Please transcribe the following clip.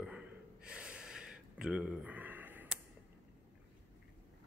de.